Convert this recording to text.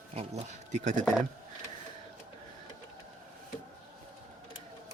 Allah, dikkat edelim.